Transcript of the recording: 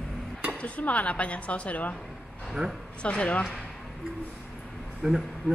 Terus lu makan apanya? Sausnya doang? Hah? Sausnya doang? Enak.